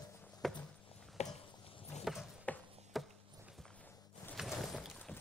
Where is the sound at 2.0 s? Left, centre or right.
Centre.